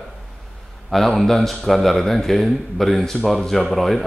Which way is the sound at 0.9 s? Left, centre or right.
Centre.